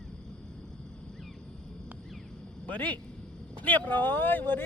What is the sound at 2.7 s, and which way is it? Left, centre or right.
Speech, left.